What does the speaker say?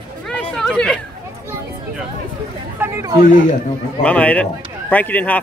Really salty. Yeah. I need water. Yeah. No, Mama ate it. Break it in half.